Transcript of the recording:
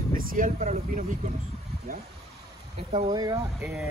Especial para los vinos íconos, ¿ya? Esta bodega.